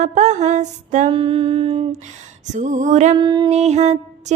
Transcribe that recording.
పాపహస్తం శూరం నిహత్య.